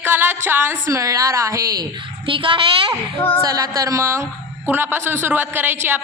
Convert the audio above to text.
एकाला चान्स मिळणार आहे. ठीक आहे, चला तर मग कुणापासून सुरुवात करायची?